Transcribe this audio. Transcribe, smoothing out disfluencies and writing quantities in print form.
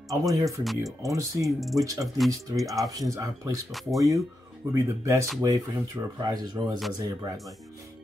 I want to hear from you. I want to see which of these three options I've placed before you would be the best way for him to reprise his role as Isaiah Bradley.